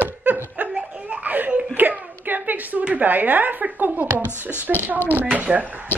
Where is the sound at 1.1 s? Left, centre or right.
Right.